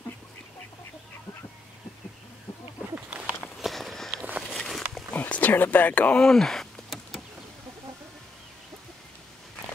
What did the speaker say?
Let's turn it back on.